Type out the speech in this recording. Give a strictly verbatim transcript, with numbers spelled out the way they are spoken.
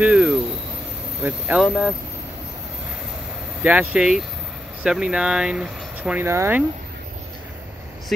Two with L M S dash eight seventy-nine twenty-nine.